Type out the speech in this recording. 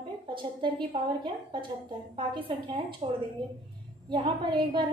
पे 75 की पावर क्या 75, बाकी संख्याएं छोड़ देंगे। यहाँ पर एक बार।